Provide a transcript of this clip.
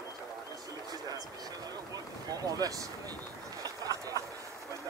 Or this.